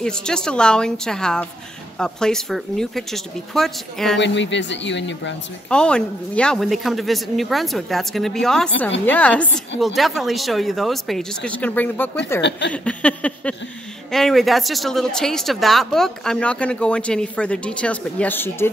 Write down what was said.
It's just allowing to have a place for new pictures to be put. And when we visit you in New Brunswick. Oh, and yeah, when they come to visit New Brunswick, that's going to be awesome. Yes, we'll definitely show you those pages because she's going to bring the book with her. Anyway, that's just a little taste of that book. I'm not going to go into any further details, but yes, she did.